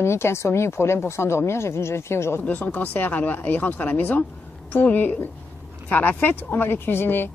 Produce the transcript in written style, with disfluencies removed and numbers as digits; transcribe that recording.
Insomnie ou problème pour s'endormir. J'ai vu une jeune fille aujourd'hui de son cancer, elle rentre à la maison. Pour lui faire la fête, on va lui cuisiner.